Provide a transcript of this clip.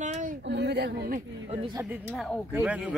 Mummy देख mummy और निशा दीदी ना ओ गई।